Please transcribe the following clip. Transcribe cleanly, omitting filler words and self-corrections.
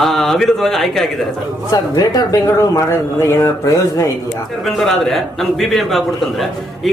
ಅವಿರೋಧವಾಗಿ ಆಯ್ಕೆ ಆಗಿದ್ದಾರೆ sir. Sir, greater Bengaluru ಮಾಡೋದ್ರಿಂದ ಏನಾದ್ರು ಪ್ರಯೋಜನ ಇದೆಯಾ? ಗ್ರೇಟರ್ ಬೆಂಗಳೂರು ಆದ್ರೆ ನಮ್ಗೆ ಬಿಬಿಎಂಪಿ ಆಗ್ಬಿಡ್ತಂದ್ರೆ ಈಗ.